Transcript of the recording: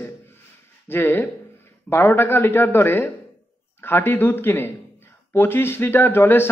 যে 12 টাকা লিটার দরে খাঁটি দুধ কিনে 25 লিটার জলের।